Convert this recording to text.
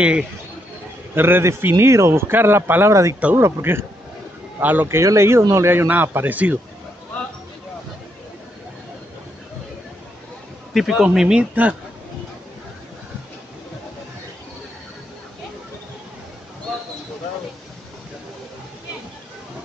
Redefinir o buscar la palabra dictadura, porque a lo que yo he leído no le hallo nada parecido. Típicos mimitas.